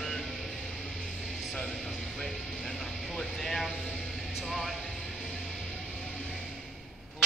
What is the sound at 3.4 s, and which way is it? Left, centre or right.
Speech, centre.